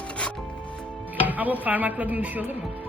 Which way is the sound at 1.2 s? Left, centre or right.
Right.